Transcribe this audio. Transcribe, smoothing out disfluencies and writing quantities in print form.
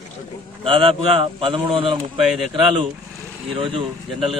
దాదాపుగా 1335 ఎకరాలు ఈరోజు జనరల్.